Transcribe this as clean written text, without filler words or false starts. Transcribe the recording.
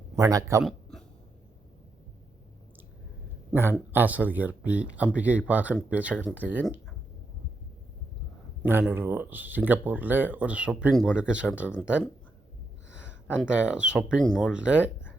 வணக்கம். நான் ஆசிரியர் பி. அம்பிகை பாகன் பேசுகின்றேன். நான் ஒரு சிங்கப்பூரில் ஒரு ஷாப்பிங் மாலுக்கு சென்றிருந்தேன். அந்த ஷாப்பிங் மாலில்.